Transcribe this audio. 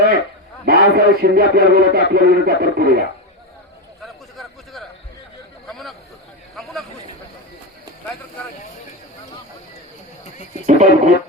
बाळासाहेब शिंदे आपल्याला बोलत, आपल्याला विनंती, आपण पुढे या.